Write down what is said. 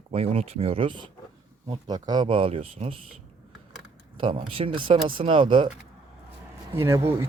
Takmayı unutmuyoruz. Mutlaka bağlıyorsunuz. Tamam. Şimdi sana sınavda yine bu.